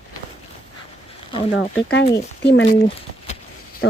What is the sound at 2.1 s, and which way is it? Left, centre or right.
Speech, left.